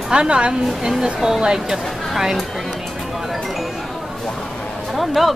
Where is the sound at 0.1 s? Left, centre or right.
Right.